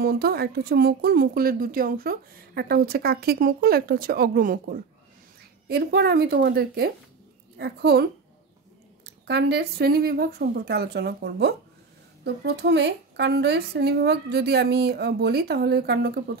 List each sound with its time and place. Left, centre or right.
0.0 s speech: right
12.5 s speech: right